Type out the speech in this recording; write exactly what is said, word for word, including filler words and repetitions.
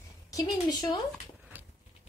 Kiminmiş o?